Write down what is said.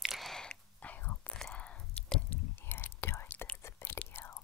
I hope that you enjoyed this video.